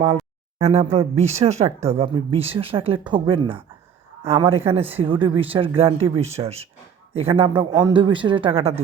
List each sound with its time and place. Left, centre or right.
0.6 s a woman's voice: right